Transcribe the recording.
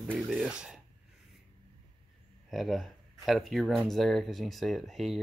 Do this. Had a few runs there because you can see it here.